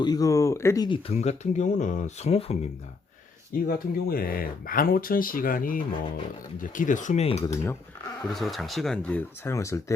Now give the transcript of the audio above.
이거 LED 등 같은 경우는 소모품입니다. 이 같은 경우에 15,000시간이 뭐 이제 기대 수명이거든요. 그래서 장시간 이제 사용했을 때.